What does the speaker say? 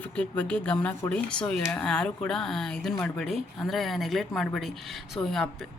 Certificate ಬಗ್ಗೆ ಗಮನ ಕೊಡಿ. ಸೊ ಯಾರು ಕೂಡ ಇದನ್ನು ಮಾಡಬೇಡಿ, ಅಂದರೆ ನೆಗ್ಲೆಕ್ಟ್ ಮಾಡಬೇಡಿ. ಸೊ.